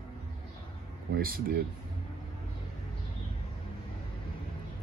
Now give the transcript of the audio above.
Com esse dedo.